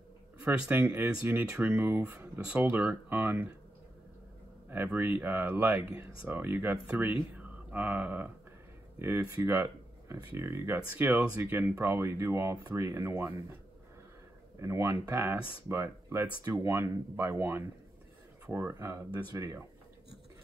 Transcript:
First thing is you need to remove the solder on every leg. So you got three. If you got skills, you can probably do all three in one pass, but let's do one by one for this video.